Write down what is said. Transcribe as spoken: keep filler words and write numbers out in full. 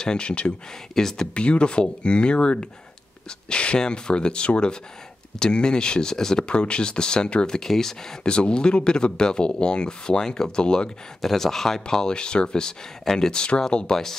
Attention to is the beautiful mirrored chamfer that sort of diminishes as it approaches the center of the case. There's a little bit of a bevel along the flank of the lug that has a high polished surface, and it's straddled by